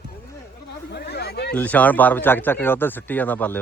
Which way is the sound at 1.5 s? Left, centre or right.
Centre.